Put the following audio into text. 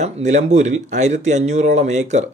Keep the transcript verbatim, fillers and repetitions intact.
നിലമ്പൂരിൽ ആയിരത്തി അഞ്ഞൂറോളം ഏക്കർ.